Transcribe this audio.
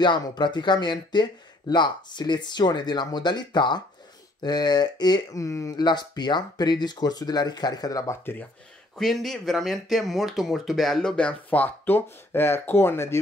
Abbiamo praticamente la selezione della modalità e la spia per il discorso della ricarica della batteria. Quindi veramente molto molto bello, ben fatto, con